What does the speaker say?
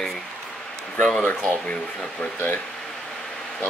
My grandmother called me, it was her birthday.